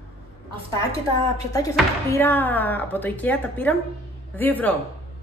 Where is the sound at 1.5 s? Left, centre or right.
Centre.